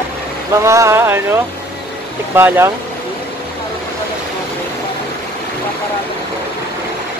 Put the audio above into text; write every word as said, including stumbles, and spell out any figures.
Mga ano, tikbalang.